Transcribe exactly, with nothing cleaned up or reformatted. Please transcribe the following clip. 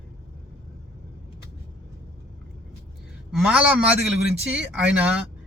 మాలా మాదిగల గురించి ఆయన.